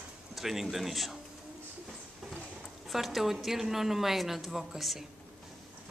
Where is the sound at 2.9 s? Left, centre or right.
Centre.